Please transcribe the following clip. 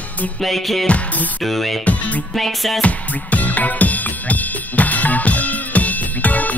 Make it, do it, makes us.